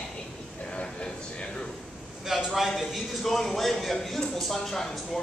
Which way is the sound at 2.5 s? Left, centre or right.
Centre.